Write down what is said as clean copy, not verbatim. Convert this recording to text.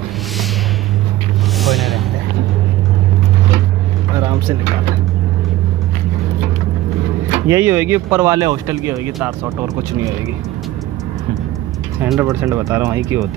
कोई नहीं, रहते आराम से निकाल। यही होएगी ऊपर वाले हॉस्टल की होएगी तार शॉट, और कुछ नहीं होएगी। 100% बता रहा हूँ, वहीं की होती।